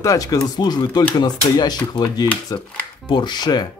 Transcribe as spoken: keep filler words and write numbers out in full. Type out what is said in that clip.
Тачка заслуживает только настоящих владельцев. Порше.